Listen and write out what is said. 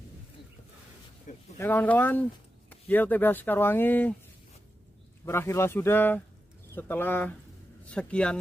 Ya kawan-kawan, YLTBH Sekarwangi berakhirlah sudah setelah sekian.